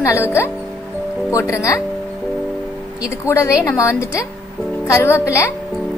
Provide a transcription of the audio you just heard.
அளவுக்கு போட்டுருங்க. இது கூடவே நம்ம வந்துட்டு கருவேப்பிலை,